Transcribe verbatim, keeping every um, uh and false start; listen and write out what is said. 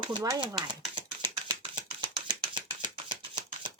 คุณว่าอย่างไร